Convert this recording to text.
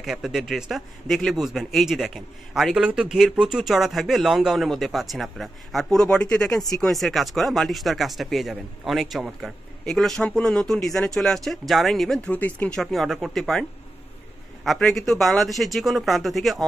আপনাদের ড্রেসটা দেখলে বুঝবেন। এই যে দেখেন, আর এগুলো কিন্তু ঘের প্রচুর চড়া থাকবে, লং গাউনের মধ্যে পাচ্ছেন আপনারা। আর পুরো বডিতে দেখেন সিকোয়েন্সের কাজ করা, মাল্টি সুতার কাজটা পেয়ে যাবেন, অনেক চমৎকার। এগুলো সম্পূর্ণ নতুন ডিজাইনে চলে আসছে, যারাই নেবেন দ্রুত স্ক্রিনশট নিয়ে অর্ডার করতে পারেন। আপনারা কিন্তু বাংলাদেশের যে কোনো প্রান্ত থেকে।